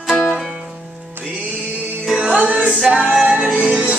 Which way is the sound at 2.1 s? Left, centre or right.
Right.